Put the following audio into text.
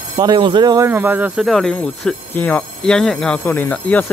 8点56分，从84605次，经由宜兰线高速林的124。